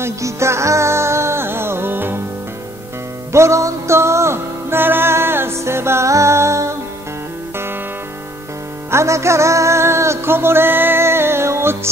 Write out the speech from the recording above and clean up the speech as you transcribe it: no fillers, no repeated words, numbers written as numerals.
ギターをボロンと鳴らせば、穴からこぼれ落ち。